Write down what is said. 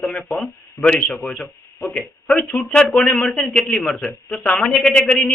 તમે ફોર્મ ભરી શકો છો. ઓકે, હવે છૂટછાટ કોને મળશે ને કેટલી મળશે? તો સામાન્ય કેટેગરીની.